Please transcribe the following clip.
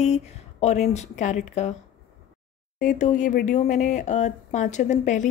Orange carat का। तो ये वीडियो मैंने 5-6 दिन पहले।